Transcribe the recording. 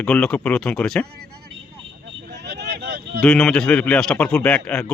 গোলরক্ষক পরিবর্তন করেছে। 2 নম্বর জার্সিদের player stopper full back.